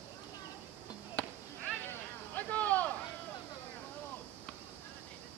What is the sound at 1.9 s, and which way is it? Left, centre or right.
Vehicle, left.